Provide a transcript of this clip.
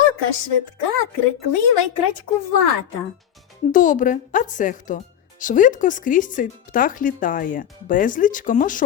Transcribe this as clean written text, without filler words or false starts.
Швидка, криклива й крадькувата. Добре, а це хто? Швидко скрізь цей птах літає, безліч комашок.